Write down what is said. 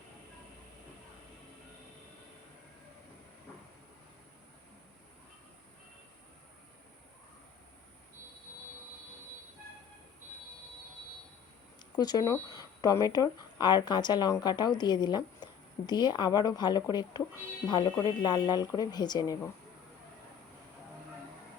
কুচনো টমেটোর আর কাঁচা লঙ্কাটাও দিয়ে দিলাম। দিয়ে আবারও ভালো করে একটু ভালো করে লাল লাল করে ভেজে নেব।